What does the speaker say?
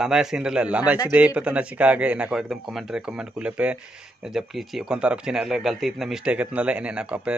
Landa scene re le landa chidei pe tana chika ge, ena ko ekdom comment re comment kule pe, jabki chi okon tarok china le galti itna mistake itna le, ene ena ko ape.